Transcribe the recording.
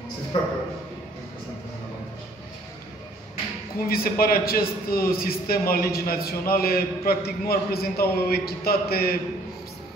Consider că suntem în avantaj. Cum vi se pare acest sistem al Ligii Naționale? Practic nu ar prezenta o echitate?